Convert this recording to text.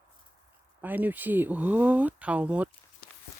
ปลายนิ้วชี้ โอ้โห เฒ่าหมด